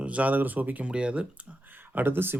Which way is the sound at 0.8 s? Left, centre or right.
Right.